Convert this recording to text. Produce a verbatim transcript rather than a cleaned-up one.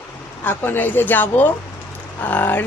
এখন এই যে যাব আর।